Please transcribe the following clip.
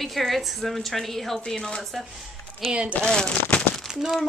Carrots, because I've been trying to eat healthy and all that stuff. And normal.